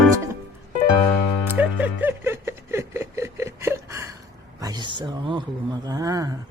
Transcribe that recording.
맛있어, 고구마가.